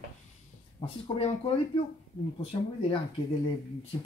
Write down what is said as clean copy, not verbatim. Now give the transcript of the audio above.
Ma se scopriamo ancora di più, possiamo vedere anche delle